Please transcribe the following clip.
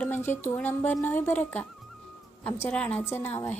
म्हणजे तो नंबर नव्हे बरं का, आमच्या रानाचं नाव आहे.